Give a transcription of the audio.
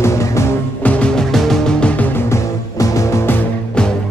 (no speech)